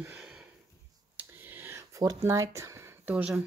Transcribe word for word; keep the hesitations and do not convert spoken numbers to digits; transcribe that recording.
Fortnite тоже.